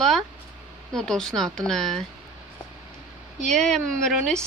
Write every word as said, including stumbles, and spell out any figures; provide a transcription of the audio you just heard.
No to snad ne. Je, já mám Ronnie.